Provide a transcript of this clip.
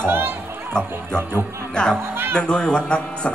ของรำวงย้อนยุคนะครับ เนื่องด้วยวันลักษณะ